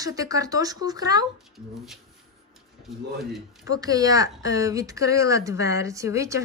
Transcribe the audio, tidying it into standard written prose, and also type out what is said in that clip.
Що ти картошку вкрав? Ну, злодій. Поки я відкрила дверці, витягнула.